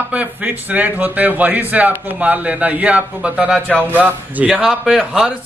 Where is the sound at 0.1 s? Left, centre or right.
Centre.